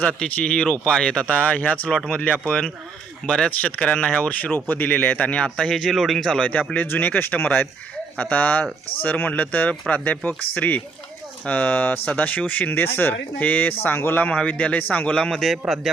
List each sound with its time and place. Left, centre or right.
0.2 s speech: left
4.7 s speech: left
5.7 s speech: centre
6.4 s speech: left
6.8 s speech: left
12.7 s speech: left
13.4 s speech: left
14.3 s speech: left
15.1 s speech: centre